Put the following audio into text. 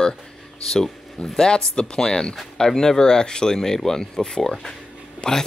So that's the plan. I've never actually made one before, but I